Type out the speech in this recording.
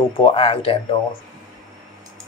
ពណ៌អាវតែម្ដង។